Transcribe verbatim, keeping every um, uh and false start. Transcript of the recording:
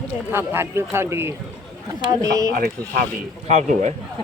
ข้าวผัดหรือข้าวดี ข้าวดี อะไรคือข้าวดี ข้าวสวย